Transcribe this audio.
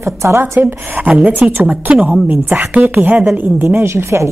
التراتب التي تمكنهم من تحقيق هذا الاندماج الفعلي.